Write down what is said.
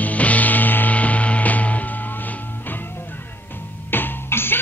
(no speech)